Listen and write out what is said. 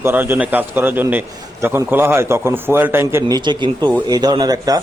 করার জন্য, কাজ করার জন্য যখন খোলা হয় তখন ফুয়েল ট্যাঙ্কের নিচে কিন্তু এই ধরনের একটা